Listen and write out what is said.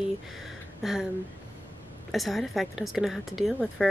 Be a side effect that I was going to have to deal with for